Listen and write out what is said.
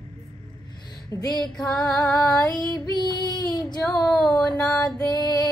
दिखाई भी जो ना दे।